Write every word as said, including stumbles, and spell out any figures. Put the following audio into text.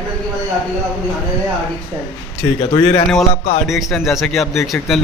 के बाद आर्टिकल आपको दिखाने वाले R D x ten. ठीक है, तो ये रहने वाला आपका R D x ten, जैसा कि आप देख सकते हैं।